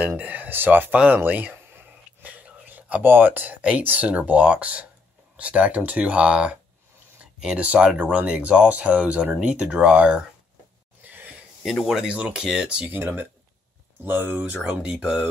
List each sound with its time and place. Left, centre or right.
0.2 s speech: right
2.2 s whispering: right
3.0 s speech: right; by 10.2 s centre
11.1 s a sound: right
11.6 s speech: centre
11.9 s speech: centre
12.8 s speech: right
14.5 s speech: centre